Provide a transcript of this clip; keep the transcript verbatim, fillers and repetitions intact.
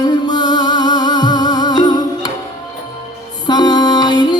มา สาย